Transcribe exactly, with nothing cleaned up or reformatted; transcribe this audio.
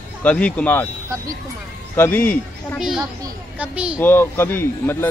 कभी कुमार। कभी कुमार। कभी कभी कभी को कभी मतलब।